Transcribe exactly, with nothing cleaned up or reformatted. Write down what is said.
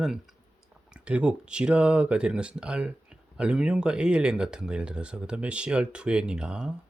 결국 질화가 되는 것은 알, 알루미늄과 AlN 같은 거 예를 들어서 그 다음에 씨알투엔이나.